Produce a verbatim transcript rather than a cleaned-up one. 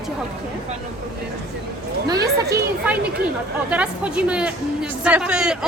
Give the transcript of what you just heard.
Chodźcie. No jest taki fajny klimat. O, teraz wchodzimy mm, w Strefy zapachy.